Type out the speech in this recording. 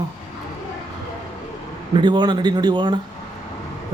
ನಡಿ ಹೋಗೋಣ, ನಡಿ ನಡಿ ಹೋಗೋಣ.